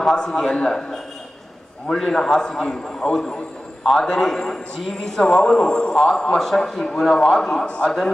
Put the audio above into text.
ಹಾಸಿಗೆ ಅಲ್ಲ, ಮುಳ್ಳಿನ ಹಾಸಿಗೆಯು ಹೌದು. ಆದರೆ ಜೀವಿಸುವವನು ಆತ್ಮಶಕ್ತಿ ಗುಣವಾಗಿ ಅದನ್ನು.